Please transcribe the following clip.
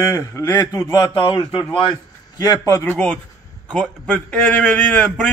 Letu 2024, kje pa drugod, ko pred enim edinem.